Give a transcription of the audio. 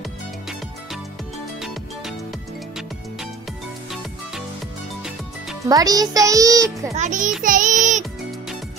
बड़ी से ईख। बड़ी से ईख।